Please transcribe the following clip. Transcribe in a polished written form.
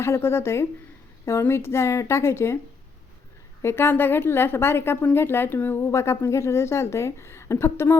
हलकं जातं आहे, त्यामुळे मीठ टाकायचे. हे कांदा घेतलेला असं बारीक कापून घेतला आहे, तुम्ही उभा कापून घेतला तरी चालतं आहे. आणि फक्त मऊ.